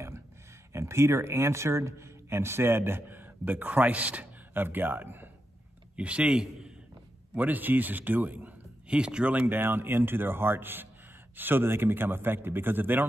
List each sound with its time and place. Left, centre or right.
0.7 s speech: right
4.6 s a man's voice: right
5.9 s a man's voice: right
7.3 s speech: right
8.8 s speech: centre
9.5 s a man's voice: right